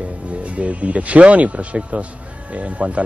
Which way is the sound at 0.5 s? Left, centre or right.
Right.